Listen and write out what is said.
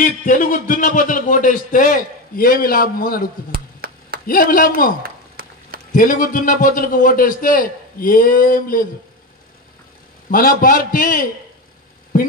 ఈ తెలుగు దున్నపోతులకు ఓటేస్తే ఏమి లాభము అని అడుగుతున్నాను. ఏమి లాభము? తెలుగు దున్నపోతులకు ఓటేస్తే ఏం లేదు. మన పార్టీ.